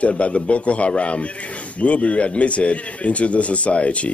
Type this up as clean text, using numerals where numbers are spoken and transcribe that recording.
By the Boko Haram will be readmitted into the society.